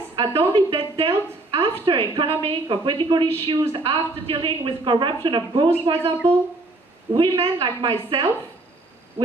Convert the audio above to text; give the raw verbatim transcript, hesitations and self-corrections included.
Had only been dealt after economic or political issues, after dealing with corruption of growth, for example. Women like myself.